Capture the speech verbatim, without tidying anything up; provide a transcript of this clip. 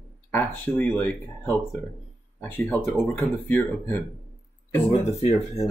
Actually, like, helped her. Actually helped her overcome the fear of him. Over the fear of him.